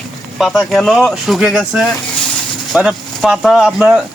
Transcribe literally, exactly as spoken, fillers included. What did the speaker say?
পাতা কেন শুকিয়ে গেছে, মানে পাতা আপনার।